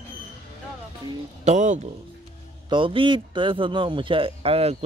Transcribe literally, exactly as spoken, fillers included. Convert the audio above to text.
Todo, todito eso no, muchachos, hagan.